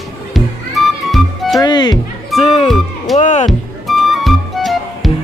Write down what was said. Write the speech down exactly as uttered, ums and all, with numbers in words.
Three, two, one.